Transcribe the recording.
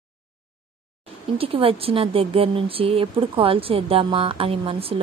ఇంటికి వచ్చిన దగ్గర నుంచి ఎప్పుడు కాల్ చేద్దామా అని మనసులో.